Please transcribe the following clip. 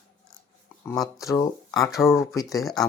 মাত্র 18 রুপিতে।